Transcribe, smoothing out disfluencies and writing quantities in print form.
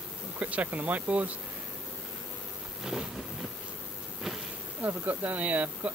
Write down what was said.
Quick check on the mic boards. What have I got down here? I've got